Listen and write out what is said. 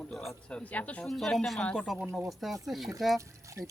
আচ্ছা আচ্ছা। এত সুন্দর চরম সংকটাপন্ন অবস্থায় আছে সেটা।